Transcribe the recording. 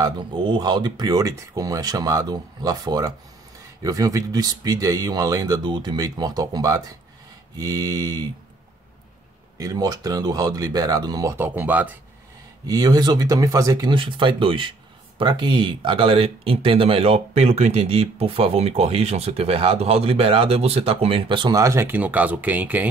Ou round priority, como é chamado lá fora. Eu vi um vídeo do Speed aí, uma lenda do Ultimate Mortal Kombat, e ele mostrando o round liberado no Mortal Kombat. E eu resolvi também fazer aqui no Street Fighter 2, para que a galera entenda melhor. Pelo que eu entendi, por favor me corrijam se eu estiver errado. O round liberado é você tá com o mesmo personagem, aqui no caso Ken Ken.